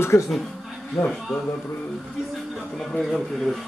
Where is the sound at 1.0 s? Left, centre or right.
Left.